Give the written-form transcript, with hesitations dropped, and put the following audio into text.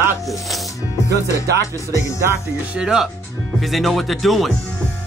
Doctor. You come to the doctor so they can doctor your shit up because they know what they're doing.